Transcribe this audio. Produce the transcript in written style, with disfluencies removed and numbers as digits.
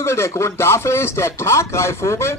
Der Grund dafür ist, der Taggreifvogel.